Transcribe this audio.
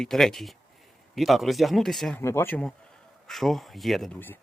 Третій. І так, роздягнутися, ми бачимо, що є, де, друзі.